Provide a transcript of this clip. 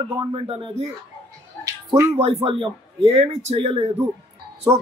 Government అనేది full వైఫల్యం, ఏమీ చేయలేదు. సో.